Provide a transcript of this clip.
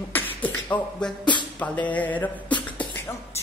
Oh, well, palero.